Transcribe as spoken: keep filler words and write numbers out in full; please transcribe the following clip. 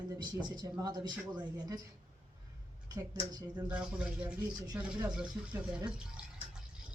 Ben de bir şey seçeyim. Bana da bir şey kolay gelir. Kekten şeyden daha kolay geldiği için şöyle biraz da süt dökerim.